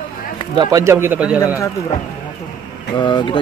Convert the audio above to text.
Berapa jam kita perjalanan? Jam 1 berangkat. Kita.